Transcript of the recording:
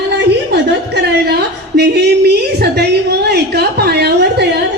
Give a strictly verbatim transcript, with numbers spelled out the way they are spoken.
कोणालाही मदत करायला नेहमी सदैव एका पायावर तयार.